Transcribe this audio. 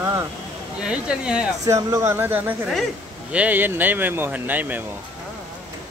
हाँ यही चलिए हैं। इससे हम लोग आना जाना करेंगे। ये नई मेमो है, नई मेमो।